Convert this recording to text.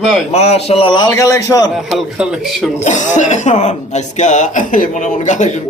ভাই। মাশাআল্লাহ, লাল কালেকশন। লাল কালেকশন। আজকে এমন এমন কালেকশন।